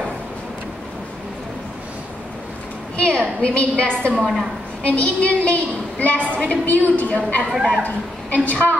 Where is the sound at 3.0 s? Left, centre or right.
Centre.